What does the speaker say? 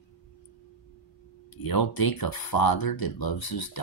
You don't think a father that loves his